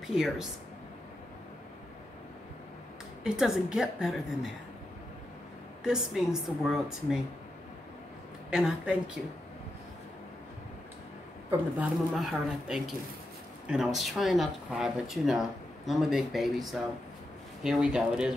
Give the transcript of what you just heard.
Peers. It doesn't get better than that. This means the world to me. And I thank you. From the bottom of my heart, I thank you. And I was trying not to cry, but you know, I'm a big baby, so here we go. It is.